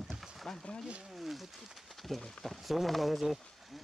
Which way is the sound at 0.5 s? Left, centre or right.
Centre.